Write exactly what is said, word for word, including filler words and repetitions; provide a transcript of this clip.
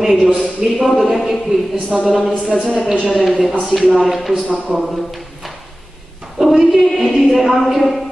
Majors. Vi ricordo che anche qui è stata l'amministrazione precedente a siglare questo accordo. Dopodiché dite anche